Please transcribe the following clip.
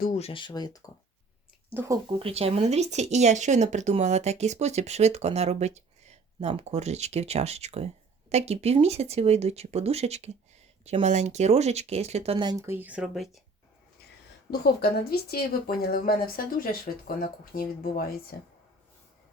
Дуже швидко. Духовку включаємо на 200, і я щойно придумала такий спосіб швидко наробити нам коржичків чашечкою. Такі півмісяці вийдуть, чи подушечки, чи маленькі рожечки, якщо тоненько їх зробити. Духовка на 200, ви поняли, в мене все дуже швидко на кухні відбувається.